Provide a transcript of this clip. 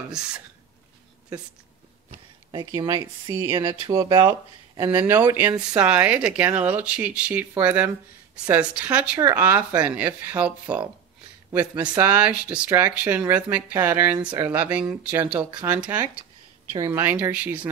Just like you might see in a tool belt. And the note inside, again, a little cheat sheet for them, says, touch her often if helpful, with massage, distraction, rhythmic patterns, or loving, gentle contact to remind her she's